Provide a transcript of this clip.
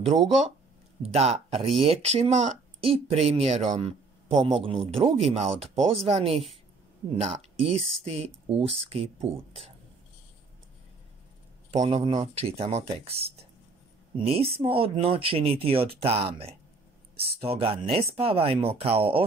Drugo, da riječima i primjerom pomognu drugima od pozvanih na isti uski put. Ponovno čitamo tekst. Nismo od noći niti od tame, stoga ne spavajmo kao